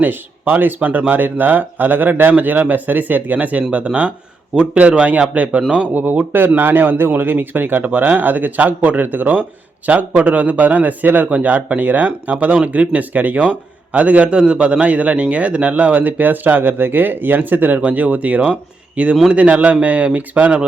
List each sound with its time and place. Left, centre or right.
0.0 s a man's voice: right